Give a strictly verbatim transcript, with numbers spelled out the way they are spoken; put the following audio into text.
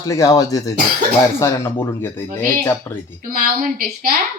असले की आवाज देत ते बाहेर साऱ्यांना बोलून घेता येईल. चॅप्टर येते. तू माव म्हणतेस का?